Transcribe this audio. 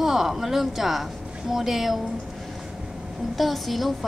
ก็มาเริ่มจากโมเดล Ultra Zero.